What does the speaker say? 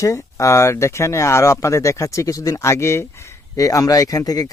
আর দেখেন আরও আপনাদের দেখাচ্ছি, কিছুদিন আগে আমরা এখান থেকে।